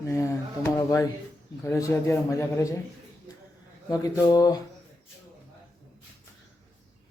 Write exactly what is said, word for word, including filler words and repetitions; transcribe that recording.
ને તમારો ભાઈ ઘરે છે અત્યારે, મજા કરે છે. બાકી તો.